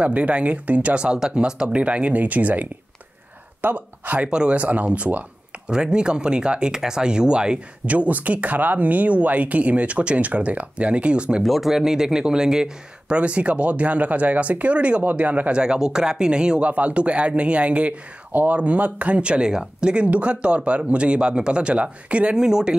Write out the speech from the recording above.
Update आएंगे, 3-4 साल तक मस्त अपडेट आएंगे, नई चीज आएगी। तब HyperOS announce हुआ, Redmi company का एक ऐसा UI जो उसकी खराब MIUI की इमेज को चेंज कर देगा, यानी कि उसमें ब्लोटवेयर नहीं देखने को मिलेंगे, प्राइवेसी का बहुत ध्यान रखा जाएगा, सिक्योरिटी का बहुत ध्यान रखा जाएगा, वो क्रैपी नहीं होगा, फालतू के ऐड नहीं आएंगे और मक्खन चलेगा। लेकिन दुखद तौर पर मुझे ये बाद में पता चला कि Redmi Note